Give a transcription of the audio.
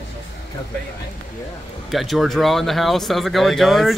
Got George Raw in the house. How's it going, George?